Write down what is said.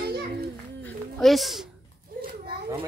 Wis.